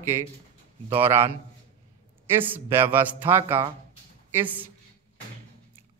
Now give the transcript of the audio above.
के दौरान इस व्यवस्था का इस।